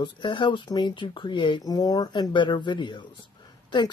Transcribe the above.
It helps me to create more and better videos. Thanks.